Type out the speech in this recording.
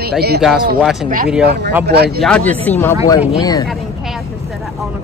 Thank you guys for watching the video. My boy, y'all just seen my boy win.